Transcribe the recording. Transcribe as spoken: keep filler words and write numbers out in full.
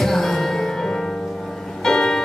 (no speech)